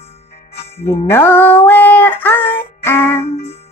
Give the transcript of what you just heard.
You know where I am.